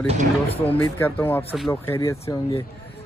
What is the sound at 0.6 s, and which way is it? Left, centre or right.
Speech, centre.